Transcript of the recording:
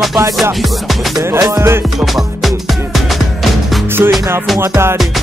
Paja SB. Show ina fun ŋa taa de.